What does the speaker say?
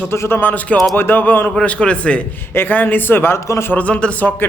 শত শত মানুষকে অবৈধভাবে অনুপ্রবেশ করেছে। এখানে নিশ্চয়ই ভারত কোনো ষড়যন্ত্রের ছক।